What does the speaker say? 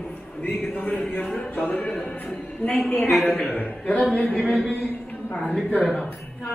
दी कितनों के लगी है? 14 के लगा? नहीं, 13 के लगाए। 13 मेल फीमेल भी लिखते रहना।